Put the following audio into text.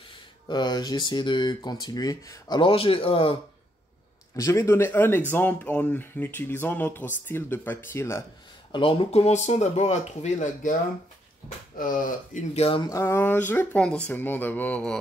J'ai essayé de continuer. Alors, je vais donner un exemple en utilisant notre style de papier là. Alors, nous commençons d'abord à trouver la gamme. Une gamme. Je vais prendre seulement d'abord.